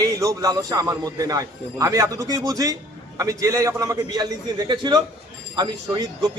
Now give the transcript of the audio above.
এই লোভ লালসা আমার মধ্যে নাই। আমি এতটুকুই বুঝি, আমি জেলে যখন আমাকে 42 দিন রেখেছিল, আমি শহীদ গোপী।